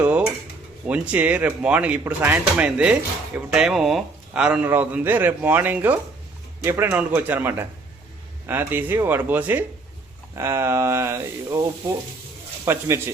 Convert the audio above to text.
ఉంచి రేపు మార్నింగ్, ఇప్పుడు సాయంత్రం అయింది, ఇప్పుడు టైము 6:30 అవుతుంది. రేపు మార్నింగ్ ఎప్పుడైనా వండుకోవచ్చు అనమాట. తీసి వడపోసి ఉప్పు పచ్చిమిర్చి.